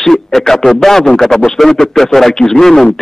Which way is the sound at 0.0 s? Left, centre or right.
Centre.